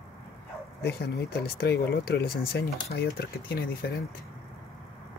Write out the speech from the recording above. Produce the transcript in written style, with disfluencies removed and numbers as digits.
Dejan, ahorita les traigo al otro y les enseño. Hay otro que tiene diferente.